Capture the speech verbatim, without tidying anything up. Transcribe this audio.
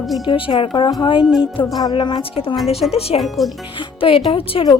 Video share করা হয়নি, তো ভাবলাম আজকে তোমাদের সাথে শেয়ার করি। তো এটা হচ্ছে।